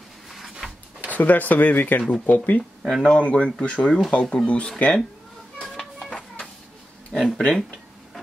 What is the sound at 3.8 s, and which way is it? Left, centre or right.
Speech, centre.